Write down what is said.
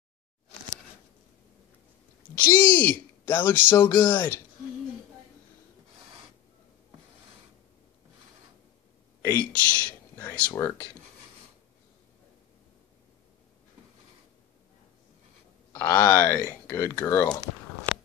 G! That looks so good. H. Nice work. I. Good girl.